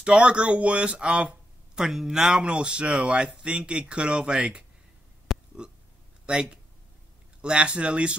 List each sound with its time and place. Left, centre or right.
0.0 s speech: centre
5.3 s burping: centre
7.4 s speech: centre